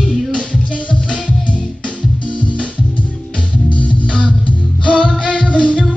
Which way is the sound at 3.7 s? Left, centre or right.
Left.